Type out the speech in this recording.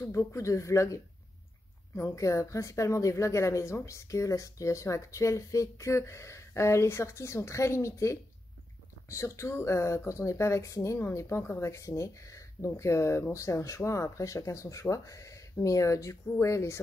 Beaucoup de vlogs. Donc principalement des vlogs à la maison puisque la situation actuelle fait que les sorties sont très limitées. Surtout quand on n'est pas vacciné, nous on n'est pas encore vacciné. Donc bon, c'est un choix, hein, après chacun son choix. Mais du coup, ouais, les sorties